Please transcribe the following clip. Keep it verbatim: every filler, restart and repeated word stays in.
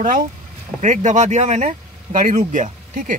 रहा हूँ, ब्रेक दबा दिया मैंने, गाड़ी रुक गया, ठीक है।